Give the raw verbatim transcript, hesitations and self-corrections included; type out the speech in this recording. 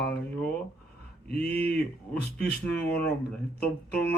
Його і успішно його роблять. Тобто.